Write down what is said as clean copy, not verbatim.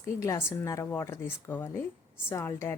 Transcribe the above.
గ్లాసున్నర water తీసుకోవాలి. Salt add.